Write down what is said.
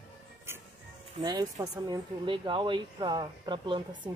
Né? O espaçamento legal aí pra planta assim.